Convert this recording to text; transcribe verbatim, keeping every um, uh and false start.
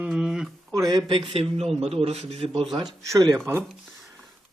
Oraya pek sevimli olmadı. Orası bizi bozar. Şöyle yapalım.